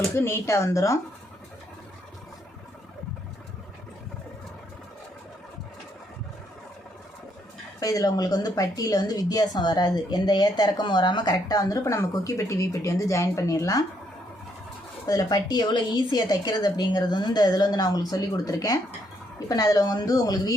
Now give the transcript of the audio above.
உங்களுக்கு நீட்டாக வந்துடும். இப்போ இதில் உங்களுக்கு வந்து பட்டியில் வந்து வித்தியாசம் வராது, எந்த ஏற்ற இறக்கமும் வராமல் கரெக்டாக வந்துடும். இப்போ நம்ம கொக்கி பெட்டி வி பெட்டி வந்து ஜாயின் பண்ணிடலாம். இதில் பட்டி எவ்வளோ ஈஸியாக தைக்கிறது அப்படிங்கிறது வந்து இந்த இதில் வந்து நான் உங்களுக்கு சொல்லி கொடுத்துருக்கேன். இப்போ நான் அதில் வந்து உங்களுக்கு